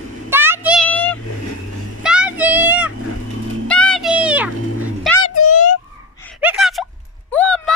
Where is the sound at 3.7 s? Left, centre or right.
Centre.